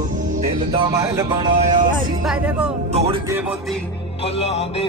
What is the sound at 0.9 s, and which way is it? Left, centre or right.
Music, centre.